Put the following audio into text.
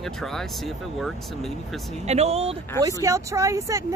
A try, see if it works, and maybe Chrissy. An old Boy Scout try, he said?